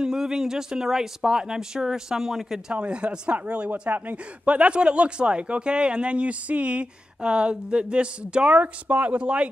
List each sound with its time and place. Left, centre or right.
0.0 s speech: centre
2.7 s speech: right